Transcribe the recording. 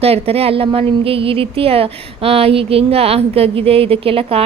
ಇರ್ತಾರೆ. ಅಲ್ಲಮ್ಮ, ನಿನಗೆ ಈ ರೀತಿ ಈಗ ಹೆಂಗೆ ಆಗಿದೆ, ಇದಕ್ಕೆಲ್ಲ ಕಾರಣ.